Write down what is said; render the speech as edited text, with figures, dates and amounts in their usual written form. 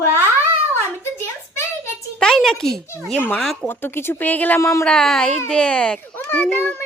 Wow, আমি তো James পেয়ে গেছি। তাই নাকি? ইয়ে মা, কত কিছু পেয়ে গেলাম আমরা, এই দেখ। ও মা, দাও।